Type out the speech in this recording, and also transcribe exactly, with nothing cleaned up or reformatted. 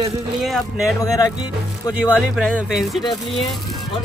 Dresses लिए हैं, अब नेट वगैरह की कुछ ये वाली फैंसी ड्रेस लिए हैं। और।